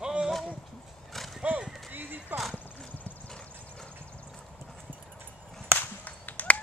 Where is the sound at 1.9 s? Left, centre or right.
Right.